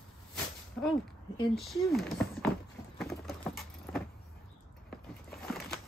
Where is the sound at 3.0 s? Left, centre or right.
Centre.